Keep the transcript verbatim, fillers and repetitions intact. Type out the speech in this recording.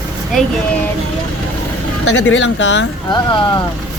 Sige. Taga diri lang ka? Oo.